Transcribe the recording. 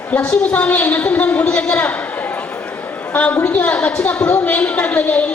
లక్ష్మీస్వామి నరసింహస్వామి గుడి దగ్గర ఆ గుడికి వచ్చినప్పుడు మేము ఇక్కడికి.